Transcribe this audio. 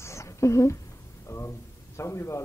Mm-hmm. Tell me about.